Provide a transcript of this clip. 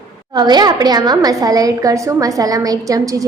હવે આપણે આમાં મસાલા એડ કરશું. મસાલામાં 1 ચમચી.